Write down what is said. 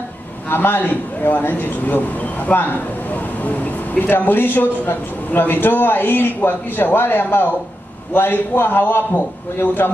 Amani ya wananchi tuliopo. Hapana, vitambulisho tunavitoa ili kuhakikisha wale ambao walikuwa hawapo kwenye.